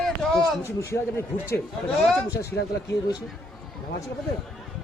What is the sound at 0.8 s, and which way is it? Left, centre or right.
Speech, left.